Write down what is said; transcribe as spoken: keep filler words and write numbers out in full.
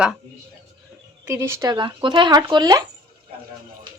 তিরিশ টাকা। কোথায় হাট করলে?